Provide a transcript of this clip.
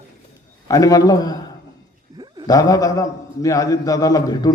आणि म्हणलं, दादा दादा, मी अजित दादाला भेटून.